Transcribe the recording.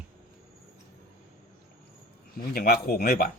มึงจังหวะโค้งเลยบาด